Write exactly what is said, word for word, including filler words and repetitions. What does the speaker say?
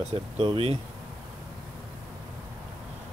Va a ser Toby.